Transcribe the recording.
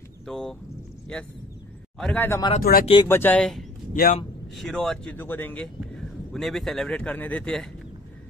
तो यस। और गाइस हमारा थोड़ा केक बचा है, ये हम शिरो और चीजू को देंगे, उन्हें भी सेलिब्रेट करने देते हैं।